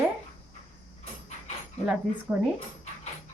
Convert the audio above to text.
ఇలా తీసుకొని.